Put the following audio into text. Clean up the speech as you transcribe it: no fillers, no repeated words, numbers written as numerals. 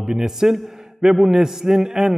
Bir nesil ve bu neslin en